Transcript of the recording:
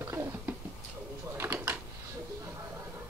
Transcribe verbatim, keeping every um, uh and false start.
Okay.